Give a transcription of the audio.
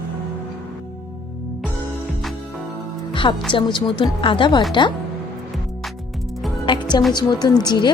Half চামচ মতন আদা বাটা, 1 চামচ মতন জিরে।